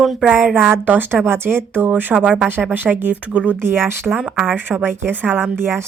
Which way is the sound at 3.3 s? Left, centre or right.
Right.